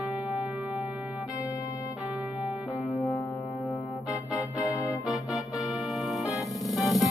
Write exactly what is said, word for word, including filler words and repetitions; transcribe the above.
(no speech)